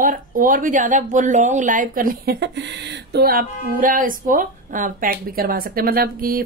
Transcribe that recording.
और भी ज्यादा वो लॉन्ग लाइफ करनी है तो आप पूरा इसको पैक भी करवा सकते हैं, मतलब कि।